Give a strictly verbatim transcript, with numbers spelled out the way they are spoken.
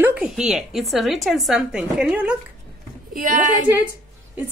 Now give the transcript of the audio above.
Look here, it's written something. Can you look? Yeah. Look at it.